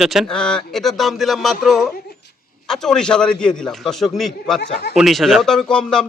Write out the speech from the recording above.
চাচ্ছেন? এটার দাম দিলাম মাত্র, আচ্ছা 19,000 দিয়ে দিলাম। দর্শক নিক বাচ্চা। 19,000। যেহেতু আমি কম দাম।